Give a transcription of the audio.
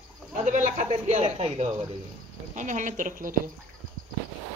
अदबे लखा तेल दिया। लेखा की दो। हमें तो रख ले।